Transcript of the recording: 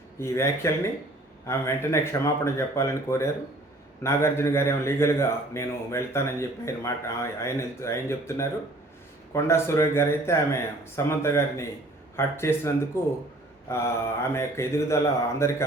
ఈ వ్యాఖ్యల్ని ఆమె వెంటనే క్షమాపణ చెప్పాలని కోరారు. నాగార్జున గారు ఏమో లీగల్గా నేను వెళ్తానని చెప్పి ఆయన చెప్తున్నారు. కొండా సురేఖ గారు అయితే ఆమె సమంత గారిని హర్ట్ చేసినందుకు ఆమె యొక్క ఎదుగుదల అందరికీ.